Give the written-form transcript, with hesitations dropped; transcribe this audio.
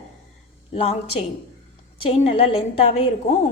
Long chain. Chain நல்லா லென்த்தாகவே இருக்கும்.